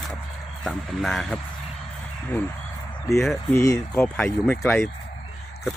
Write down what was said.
ครับตามคันนาครับ นู่น ดีฮะมีกอไผ่อยู่ไม่ไกล กระ